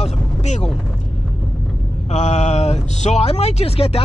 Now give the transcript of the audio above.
Was a big one. So I might just get that.